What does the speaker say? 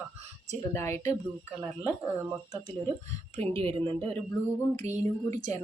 ചെറുതായിട്ട് ബ്ലൂ കളറിൽ മൊത്തത്തിലൊരു പ്രിൻ്റ് വരുന്നുണ്ട്. ഒരു ബ്ലൂവും ഗ്രീനും കൂടി ചേർന്ന.